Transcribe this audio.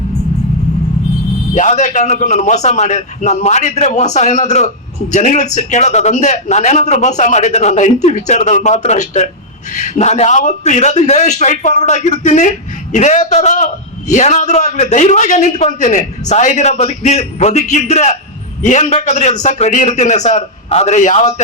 ಯಾವುದೇ ಕಾರಣಕ್ಕೂ ನಾನು ಮೋಸ ಮಾಡಿ, ನಾನು ಮಾಡಿದ್ರೆ ಮೋಸ ಏನಾದ್ರು ಜನಗಳಿಗೆ ಕೇಳೋದು ಅದೊಂದೇ. ನಾನೇನಾದ್ರೂ ಮೋಸ ಮಾಡಿದ್ರೆ ನನ್ನ ಹೆಂಡತಿ ವಿಚಾರದಲ್ಲಿ ಮಾತ್ರ ಅಷ್ಟೇ. ನಾನು ಯಾವತ್ತು ಇರೋದು ಇದೇ ಸ್ಟ್ರೈಟ್ ಫಾರ್ವರ್ಡ್ ಆಗಿರ್ತೀನಿ. ಇದೇ ತರ ಏನಾದ್ರೂ ಆಗ್ಲಿ ಧೈರ್ಯವಾಗಿ ನಿಂತ್ಕೊಂತೀನಿ. ಸಾಯ್ದಿರ ಬದುಕಿದ್ರೆ ಏನ್ ಬೇಕಾದ್ರೂ ಎಲ್ಸಕ್ ರೆಡಿ ಇರ್ತೀನಿ ಸರ್. ಆದ್ರೆ ಯಾವತ್ತೇ.